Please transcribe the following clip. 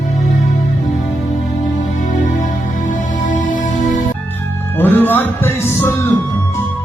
ஒரு வார்த்தை சொல்லும்.